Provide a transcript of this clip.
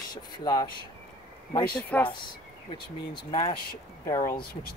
Maischflash, which means mash barrels, which